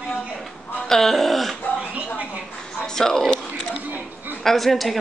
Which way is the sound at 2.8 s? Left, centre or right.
Centre.